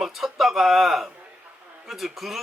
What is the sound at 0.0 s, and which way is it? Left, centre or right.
A man's voice, centre.